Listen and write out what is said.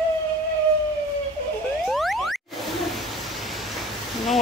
No.